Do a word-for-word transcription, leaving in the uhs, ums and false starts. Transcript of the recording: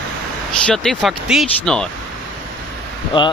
Що ти фактично. Е,